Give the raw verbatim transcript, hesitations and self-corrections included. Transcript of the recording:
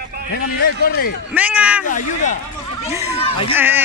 Venga, Miguel, corre. Venga. Ayuda, ayuda. Eh.